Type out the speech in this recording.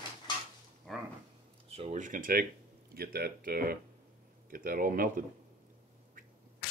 All right, so we're just going to get that all melted.